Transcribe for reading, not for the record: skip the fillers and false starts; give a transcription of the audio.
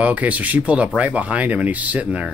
Okay, so she pulled up right behind him and he's sitting there.